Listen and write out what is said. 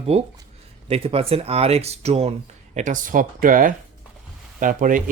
বুক দেখতে পাচ্ছেন, RX drone একটা সফটওয়্যার, তারপরে।